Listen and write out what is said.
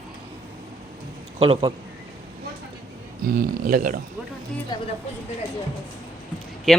ખોલો પગ. લગાડો. કેમ?